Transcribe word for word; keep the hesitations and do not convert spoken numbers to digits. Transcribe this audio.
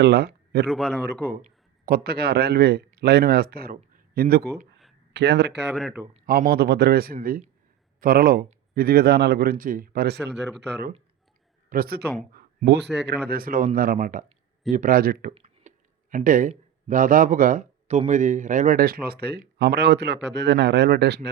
జిల్లా ఎర్రుపాలెం వరకు కొత్తగా రైల్వే లైన్ వేస్తారు. ఇందుకు కేంద్ర కేబినెట్ ఆమోద ముద్ర వేసింది. త్వరలో విధి విధానాల గురించి పరిశీలన జరుపుతారు. ప్రస్తుతం భూసేకరణ దశలో ఉందన్నమాట ఈ ప్రాజెక్టు. అంటే దాదాపుగా తొమ్మిది రైల్వే స్టేషన్లు వస్తాయి. అమరావతిలో పెద్దదైన రైల్వే స్టేషన్.